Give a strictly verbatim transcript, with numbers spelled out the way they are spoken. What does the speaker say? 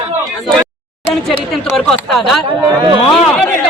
జరిగితే ఇంతవరకు వస్తాదా?